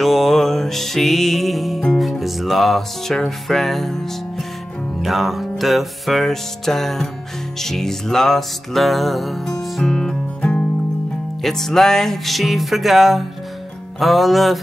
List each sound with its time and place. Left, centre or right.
0.0 s music: centre
10.4 s music: left
11.4 s music: centre